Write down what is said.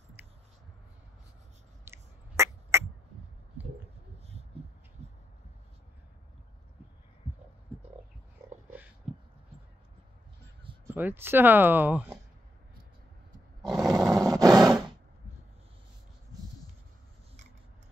Goed zo.